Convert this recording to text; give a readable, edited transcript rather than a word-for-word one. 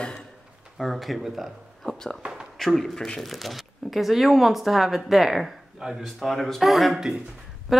Are okay with that. Hope so. Truly appreciate it though. Okay, so you wants to have it there. I just thought it was more empty. But